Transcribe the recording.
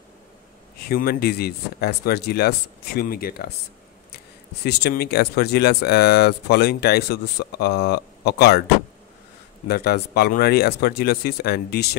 Human disease, Aspergillus fumigatus. Systemic Aspergillus as following types of the occurred, that is pulmonary aspergillosis and